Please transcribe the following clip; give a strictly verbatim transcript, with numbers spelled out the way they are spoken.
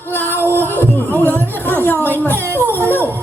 เรา เอาเลยไม่ยอม ไม่แก้กู